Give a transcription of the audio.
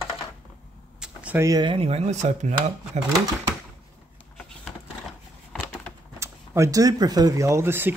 So yeah, anyway, let's open it up, have a look. I do prefer the older